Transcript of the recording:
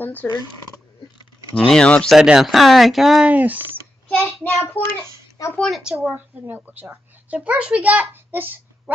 Censored. Yeah, I'm upside down. Hi, guys. Okay, now point it to where the notebooks are. So first we got this.